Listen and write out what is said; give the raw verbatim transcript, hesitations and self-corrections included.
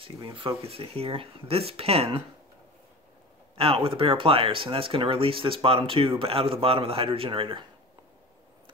See if we can focus it here. This pin out with a pair of pliers, and that's gonna release this bottom tube out of the bottom of the hydrogenerator.